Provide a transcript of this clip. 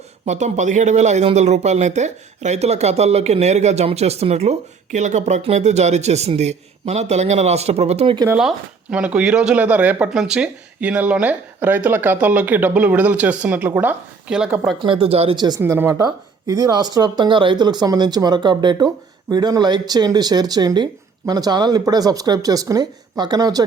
మొత్తం 17,500 రూపాయలనైతే రైతుల ఖాతాల్లోకి నేరుగా జమ చేస్తున్నట్లు కీలక ప్రకటన అయితే జారీ చేసింది మన తెలంగాణ రాష్ట్ర ప్రభుత్వం. ఈ నెల మనకు ఈ రోజు లేదా రేపటి నుంచి ఈ నెలలోనే రైతుల ఖాతాల్లోకి డబ్బులు విడుదల చేస్తున్నట్లు కూడా కీలక ప్రకటన అయితే జారీ చేసింది అనమాట. ఇది రాష్ట్ర వ్యాప్తంగా రైతులకు సంబంధించి మరొక అప్డేటు. వీడియోను లైక్ చేయండి, షేర్ చేయండి. మన ఛానల్ని ఇప్పుడే సబ్స్క్రైబ్ చేసుకుని పక్కనే వచ్చే